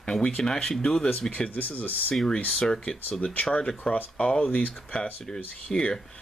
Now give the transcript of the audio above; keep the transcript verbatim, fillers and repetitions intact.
And we can actually do this because this is a series circuit. So the charge across all of these capacitors here